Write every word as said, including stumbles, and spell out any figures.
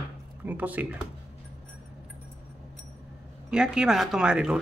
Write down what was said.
Imposible. Y aquí van a tomar el